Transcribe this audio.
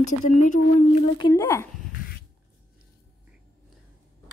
Into the middle when you look in there.